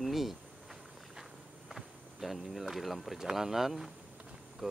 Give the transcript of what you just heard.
Dan ini lagi dalam perjalanan ke